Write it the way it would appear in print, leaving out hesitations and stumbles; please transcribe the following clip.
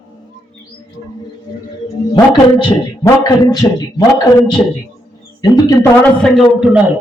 మోకరించండి, మోకరించండి, మోకరించండి. ఎందుకు ఇంత ఆలస్యంగా ఉంటున్నారు?